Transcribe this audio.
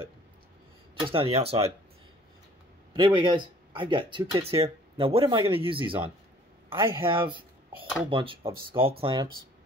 Just on the outside. But anyway, guys, I've got two kits here. Now, what am I going to use these on? I have a whole bunch of skull clamps.